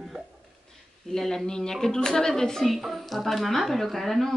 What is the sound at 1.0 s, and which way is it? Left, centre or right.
A woman's voice, centre.